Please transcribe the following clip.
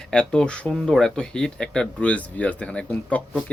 এত সুন্দর, এত হিট একটা ড্রেস ভিউয়ার্স, দেখেন একদম টকটকে।